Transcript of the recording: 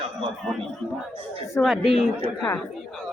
สวัสดีค่ะ